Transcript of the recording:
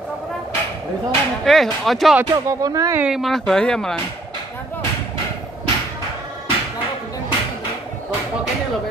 Ojo, ojo kok naik, malah bahaya malah. Kok kene lho.